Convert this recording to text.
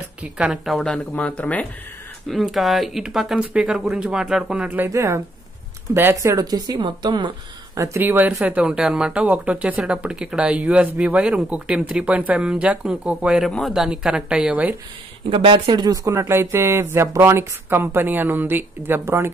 Connect అవ్వడానికి మాత్రమే. ఇంకా ఇటు పక్కన స్పీకర్ గురించి మాట్లాడుకున్నట్లయితే బ్యాక్ సైడ్ వచ్చేసి మొత్తం 3 వైర్స్ అయితే ఉంటాయి అనమాట. ఒకటి వచ్చేసేటప్పటికి ఇక్కడ USB wire, ఇంకొకటి 3.5 mm జాక్, ఇంకొక వైర్ ఏమో దానికి కనెక్ట్ అయ్యే వైర్. ఇంకా బ్యాక్ సైడ్ చూసుకున్నట్లయితే జెబ్రానిక్స్ కంపెనీ అని ఉంది. జెబ్రానిక్స్.